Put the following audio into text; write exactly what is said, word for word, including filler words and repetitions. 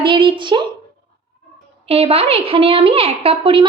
দিয়ে দিচ্ছি। এবার এখানে আমি এক কাপ পরিমাণ।